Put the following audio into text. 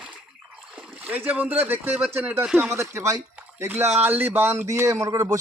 এই যে বন্ধুরা দেখতেই পাচ্ছেন, এটা হচ্ছে আমাদের টেপাই। এগুলা আলি বান দিয়ে মনে করে।